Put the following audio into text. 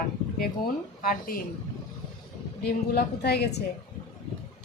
বেগুন আর ডিম। ডিমগুলা কোথায় গেছে?